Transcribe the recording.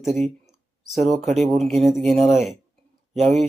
तरी सर्व खड्डे भरून घेण्यात घेणार आहे. यावेळी.